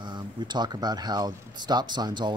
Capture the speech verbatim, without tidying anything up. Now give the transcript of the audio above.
Um, we talk about how stop signs all